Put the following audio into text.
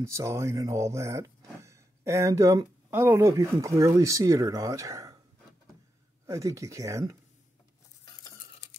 Sawing and all that. And I don't know if you can clearly see it or not. I think you can.